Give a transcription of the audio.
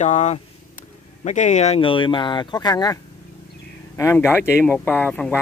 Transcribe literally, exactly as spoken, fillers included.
Cho mấy cái người mà khó khăn á, em gửi chị một phần quà.